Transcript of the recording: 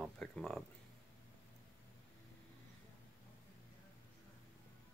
I'll pick them up.